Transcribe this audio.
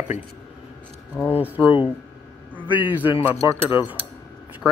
Happy. I'll throw these in my bucket of scrap.